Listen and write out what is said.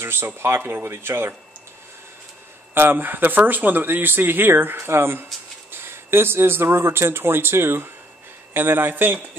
They're so popular with each other. The first one that you see here, this is the Ruger 10/22, and then I think